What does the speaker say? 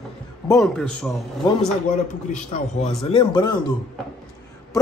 Bom, pessoal, vamos agora para o cristal rosa. Lembrando,